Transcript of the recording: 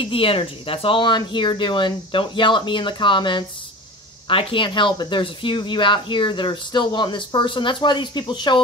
The energy. That's all I'm here doing. Don't yell at me in the comments. I can't help it. There's a few of you out here that are still wanting this person. That's why these people show